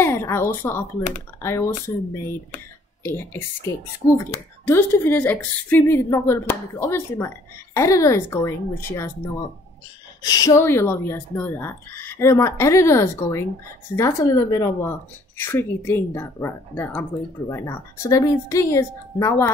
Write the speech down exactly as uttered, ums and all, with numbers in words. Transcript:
And I also uploaded, I also made a escape school video. Those two videos extremely did not go to plan because obviously my editor is going, which you guys know. Surely a lot of you guys know that. And then my editor is going, so that's a little bit of a tricky thing that right that I'm going through right now. So that means thing is now I.